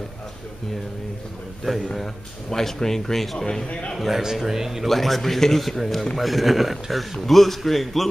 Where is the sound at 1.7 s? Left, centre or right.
Centre.